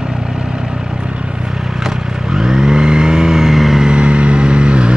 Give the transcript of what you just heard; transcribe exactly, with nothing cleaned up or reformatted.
(no speech)